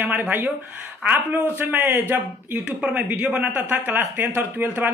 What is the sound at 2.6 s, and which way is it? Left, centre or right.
A man's voice, centre.